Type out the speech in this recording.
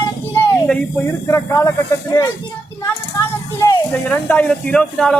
இந்த இப்ப இருக்கிற காலகட்டத்திலே, இந்த 2024.